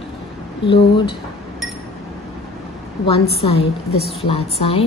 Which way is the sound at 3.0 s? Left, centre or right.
Centre.